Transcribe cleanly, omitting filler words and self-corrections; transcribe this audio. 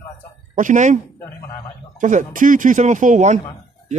What's your name? What's that? 22741.